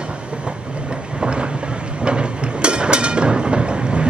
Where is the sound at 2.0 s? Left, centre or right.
Right.